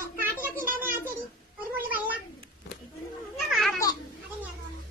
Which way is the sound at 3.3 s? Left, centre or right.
Centre.